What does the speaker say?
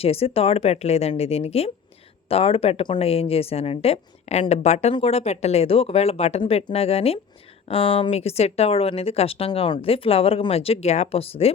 చేసి తాడు పెట్టలేదండి దీనికి. తాడు పెట్టకుండా ఏం చేశానంటే, అండ్ బటన్ కూడా పెట్టలేదు. ఒకవేళ బటన్ పెట్టినా కానీ మీకు సెట్ అవ్వడం అనేది కష్టంగా ఉంటుంది. ఫ్లవర్కి మధ్య గ్యాప్ వస్తుంది.